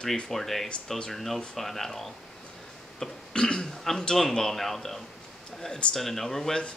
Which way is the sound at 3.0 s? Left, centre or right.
Left.